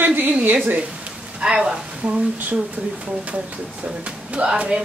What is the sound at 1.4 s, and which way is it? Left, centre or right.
Speech, right.